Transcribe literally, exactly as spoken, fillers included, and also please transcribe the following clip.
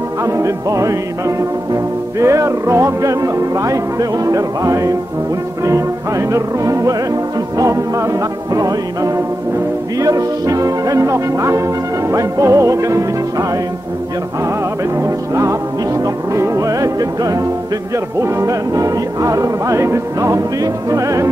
An den Bäumen. Der Roggen reifte und der Wein, uns blieb keine Ruhe zu Sommernachtsträumen. Wir schifften noch nachts beim Bogenlichtschein, wir haben uns Schlaf nicht noch Ruhe gegönnt, denn wir wussten, die Arbeit ist noch nicht zu Ende.